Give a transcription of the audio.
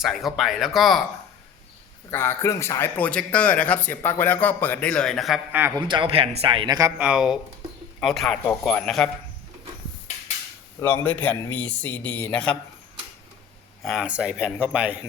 ใส่เข้าไปแล้วก็ เครื่องฉายโปรเจคเตอร์นะครับ เสียบปลั๊กไว้แล้วก็เปิดได้เลยนะครับผมจะเอาแผ่นใส่นะครับ เอาถาดออกก่อนนะครับ ลองด้วยแผ่น VCD นะครับ ใส่แผ่นเข้าไป